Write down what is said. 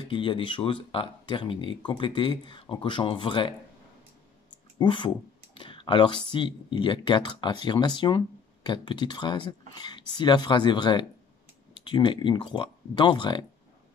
Qu'il y a des choses à terminer, compléter en cochant vrai ou faux. Alors si il y a quatre affirmations, quatre petites phrases, si la phrase est vraie, tu mets une croix dans vrai.